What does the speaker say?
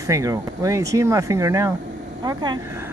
Finger. We ain't seeing my finger now. Okay.